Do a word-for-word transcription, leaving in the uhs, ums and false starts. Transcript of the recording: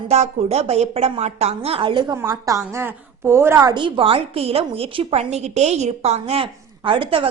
வந்தா கூட பயப்பட மாட்டாங்க, அழுக மாட்டாங்க. போராடி வாழ்க்கையில முயற்சி பண்ணிக்கிட்டே இருப்பாங்க. அடுத்த.